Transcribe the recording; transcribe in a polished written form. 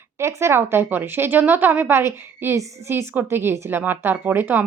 ট্যাক্সের আওতায় পড়ে। সেই জন্য তো আমি বাড়ি সিজ করতে গিয়েছিলাম। আর তারপরে তো।